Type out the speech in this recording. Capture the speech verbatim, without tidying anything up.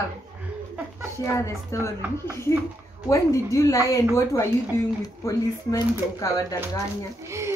Share the story. When did you lie and what were you doing with policemen ndio ukawadanganya?